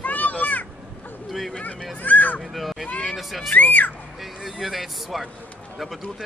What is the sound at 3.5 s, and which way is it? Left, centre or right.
Speech, left.